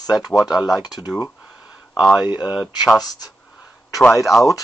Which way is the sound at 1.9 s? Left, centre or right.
Centre.